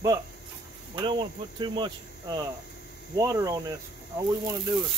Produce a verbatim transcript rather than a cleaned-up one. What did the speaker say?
But we don't want to put too much uh, water on this. All we want to do is